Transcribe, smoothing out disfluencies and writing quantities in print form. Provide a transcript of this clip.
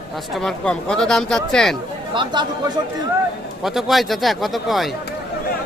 Customer কম। কত দাম চাচ্ছেন? দাম চাচ্ছি 65। কত কয় চাচা, কত কয়?